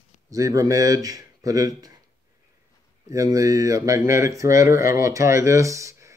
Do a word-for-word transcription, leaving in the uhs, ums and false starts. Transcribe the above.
Zebra midge, put it in the magnetic threader. I'm gonna tie this.